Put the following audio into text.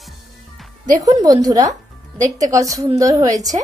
দেখুন বন্ধুরা, দেখতে কত সুন্দর হয়েছে।